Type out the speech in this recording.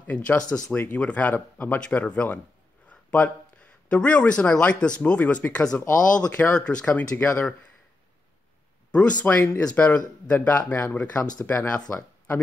In Justice League, you would have had a much better villain. But the real reason I liked this movie was because of all the characters coming together. Bruce Wayne is better than Batman when it comes to Ben Affleck.